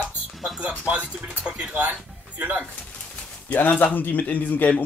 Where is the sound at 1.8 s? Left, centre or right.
Right.